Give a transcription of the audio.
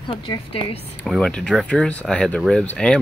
Called Drifters. We went to Drifters. I had the ribs and